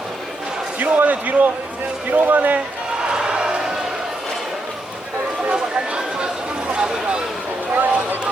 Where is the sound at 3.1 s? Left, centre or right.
Right.